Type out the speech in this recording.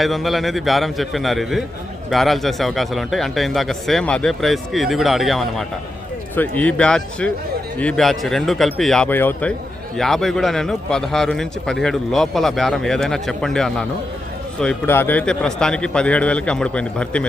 500 అనేది బేరం చెప్పినారు. ఇది బేరాలు చేసే అవకాశాలు ఉంటాయి. అంటే ఇందాక సేమ్ అదే ప్రైస్కి ఇది కూడా అడిగామన్నమాట. సో ఈ బ్యాచ్ రెండు కలిపి 50 అవుతాయి. 50 కూడా నేను 16 నుంచి 17 లోపల బేరం ఏదైనా చెప్పండి అన్నాను. సో ఇప్పుడు అదైతే ప్రస్తుతానికి 17,000కి అమ్ముడుపోయింది భర్తీ మీద.